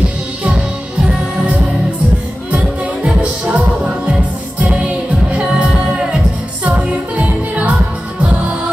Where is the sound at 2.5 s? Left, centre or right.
Right.